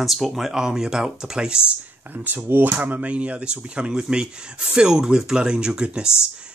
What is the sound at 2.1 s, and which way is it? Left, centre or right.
Speech, right.